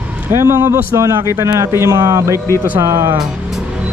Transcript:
Ngayon mga boss, no, nakita na natin yung mga bike dito sa